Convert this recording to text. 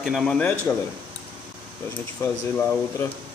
Aqui na manete, galera, pra gente fazer lá outra.